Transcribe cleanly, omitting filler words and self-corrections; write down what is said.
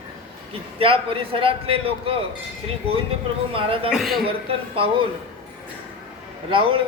की त्या परिसरातले लोक श्री गोविंद प्रभू महाराजांचं वर्तन पाहून राऊळ.